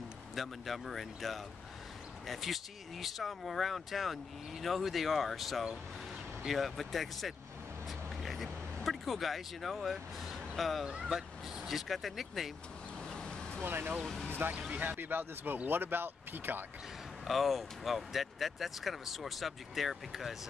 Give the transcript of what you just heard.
Dumb and Dumber, and if you saw them around town, you know who they are. So, yeah, but like I said, pretty cool guys, you know. But just got that nickname. One I know he's not going to be happy about this, but what about Peacock? Oh, well, that's kind of a sore subject there because.